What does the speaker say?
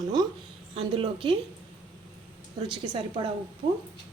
అందులోకి రుచికి సరిపడా ఉప్పు.